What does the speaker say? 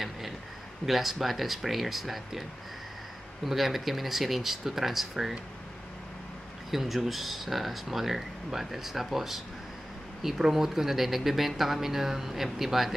ml. Glass bottle sprayers lahat yun. Gumagamit kami ng syringe to transfer yung juice sa smaller bottles. Tapos, i-promote ko na din, nagbebenta kami ng empty bottle.